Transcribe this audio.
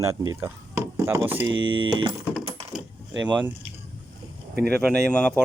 Natin dito. Tapos si Raymond, piniprepare na yung mga